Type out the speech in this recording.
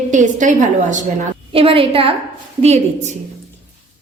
টেস্টটাই ভালো আসবে না। এবার এটা দিয়ে দিচ্ছি।